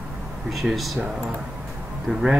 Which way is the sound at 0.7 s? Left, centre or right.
Centre.